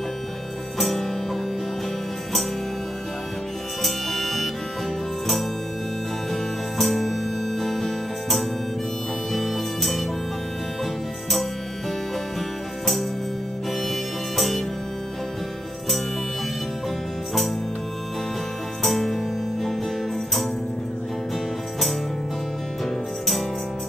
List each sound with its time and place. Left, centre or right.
0.7 s music: centre
3.8 s music: centre
6.3 s music: centre
13.8 s music: centre
18.8 s music: centre